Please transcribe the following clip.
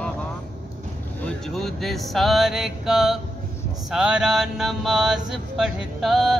वजूद सारे का सारा नमाज पढ़ता।